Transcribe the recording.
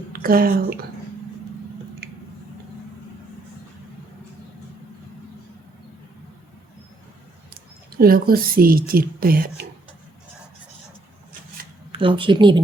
9แล้วก็478เอาคลิปนี้เป็น